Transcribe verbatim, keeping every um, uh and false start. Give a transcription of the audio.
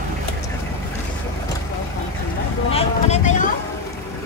Manay, manay tayo.